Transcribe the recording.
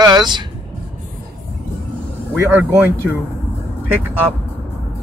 Because we are going to pick up.